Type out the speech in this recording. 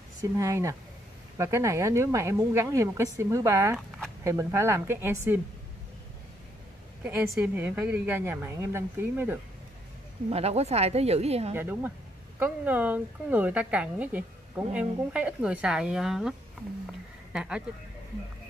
Sim 2 nè. Và cái này á, nếu mà em muốn gắn thêm một cái sim thứ ba thì mình phải làm cái eSIM. Cái eSIM thì em phải đi ra nhà mạng em đăng ký mới được. Mà đâu có xài tới dữ vậy hả? Dạ đúng rồi. Có người ta cần á chị. Cũng em cũng thấy ít người xài lắm. Nè ở trên.